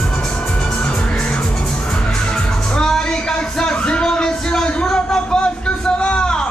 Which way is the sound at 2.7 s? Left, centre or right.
Centre.